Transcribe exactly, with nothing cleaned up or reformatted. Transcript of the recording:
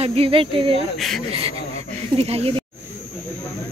आगे बैठे हुए हैं। दिखाइए।